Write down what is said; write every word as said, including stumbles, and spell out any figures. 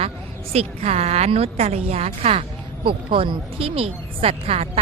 สิกขานุตตริยะค่ะ บุคคลที่มีศรัทธา